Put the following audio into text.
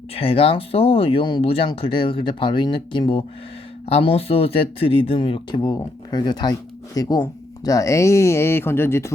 최강소 용 무장 그래 그래 바로 이 느낌 뭐 아모소 세트 리듬 이렇게 뭐 별게 다 되고, 자, AA 건전지.